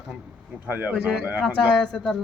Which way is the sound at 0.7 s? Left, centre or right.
Right.